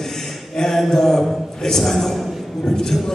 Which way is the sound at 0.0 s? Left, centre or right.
Centre.